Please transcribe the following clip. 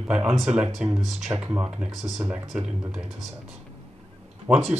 by unselecting this check mark next to selected in the dataset. Once you've